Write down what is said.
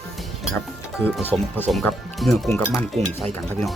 นะครับ คือผสมกับเนื้อกุ้งกับมันกุ้งใส่กันครับพี่น้อง